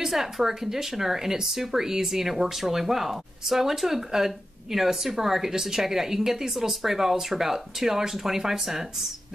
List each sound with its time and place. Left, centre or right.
0.0 s speech: centre